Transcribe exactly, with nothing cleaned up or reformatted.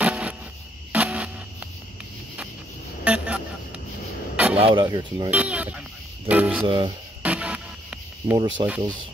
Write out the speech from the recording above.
Loud out here tonight. There's uh, motorcycles.